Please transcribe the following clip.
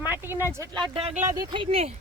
માટીના જેટલા ઢગલા દેખાય ને.